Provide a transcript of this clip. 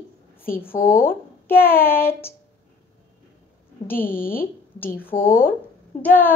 C for cat. D, D for duck.